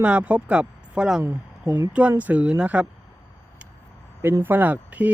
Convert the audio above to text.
มาพบกับฝรั่งหงจ้วนสือนะครับ เป็นฝรั่งที่